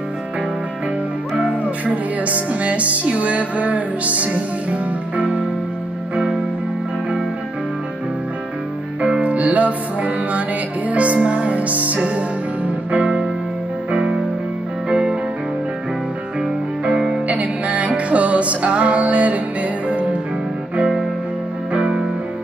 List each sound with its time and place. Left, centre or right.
1.3 s music: right
6.1 s music: centre
9.2 s music: right
13.0 s music: right
16.8 s music: right
17.3 s music: right
21.7 s music: right